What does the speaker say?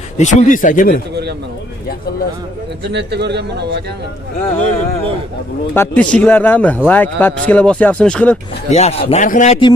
Necha pul deysiz aka buni? Ko'rganman. Yaqinlashib. Internetda ko'rganman aka. Подписчик lardanmi? Like, подписка lar bosyapsizmi ish qilib? Yaxshi. Narxini ayting.